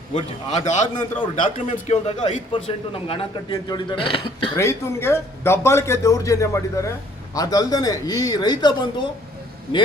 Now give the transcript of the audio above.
ಅದಾದ ನಂತರ ಅವ್ರು ಡಾಕ್ಯುಮೆಂಟ್ಸ್ ಕೇಳಿದಾಗ 5% ನಮ್ಗೆ ಹಣ ಕಟ್ಟಿ ಅಂತ ಹೇಳಿದ್ದಾರೆ. ರೈತನಿಗೆ ದಬ್ಬಾಳಿಕೆ ದೌರ್ಜನ್ಯ ಮಾಡಿದ್ದಾರೆ. ಅದಲ್ದೇ ಈ ರೈತ ಬಂದು.